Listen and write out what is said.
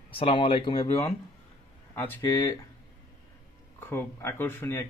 আসসালামু আলাইকুম এভরিওয়ান। আজকে খুব আকর্ষণীয়।